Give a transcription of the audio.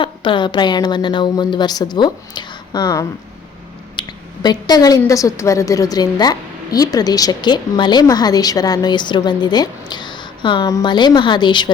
ಪ್ರಯಾಣವನ್ನು ನಾವು ಮುಂದುವರಿಸಿದ್ವು. ಬೆಟ್ಟಗಳಿಂದ ಸುತ್ತುವರೆದಿರೋದ್ರಿಂದ ಈ ಪ್ರದೇಶಕ್ಕೆ ಮಲೆ ಮಹದೇಶ್ವರ ಅನ್ನೋ ಹೆಸರು ಬಂದಿದೆ. ಮಲೆ ಮಹದೇಶ್ವರ.